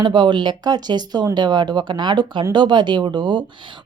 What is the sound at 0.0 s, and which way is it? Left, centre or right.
Speech, right.